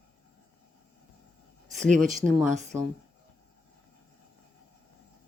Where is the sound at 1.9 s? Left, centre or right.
Right.